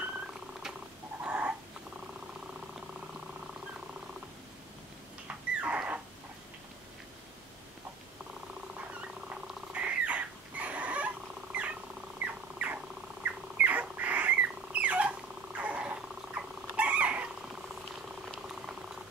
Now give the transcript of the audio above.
(no speech)